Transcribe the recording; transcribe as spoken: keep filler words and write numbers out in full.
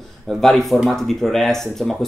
eh, vari formati di ProRes, insomma.